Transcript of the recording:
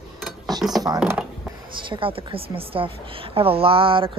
She's fun. Let's check out the Christmas stuff. I have a lot of